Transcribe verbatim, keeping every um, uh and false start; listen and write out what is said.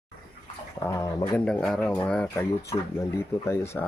Ah, magandang araw mga ka-YouTube. Nandito tayo sa